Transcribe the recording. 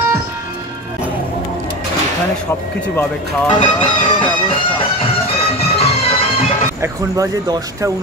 এখানে সব কিছু পাবে, খাওয়া দাওয়ার পুরো ব্যবস্থা, ঠিক আছে? এখন বাজে 10টা।